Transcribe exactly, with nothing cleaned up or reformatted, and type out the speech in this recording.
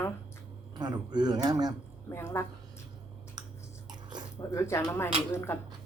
มาดูเอองามงาม แมงลัก เออจานมาใหม่มืออื่นกัน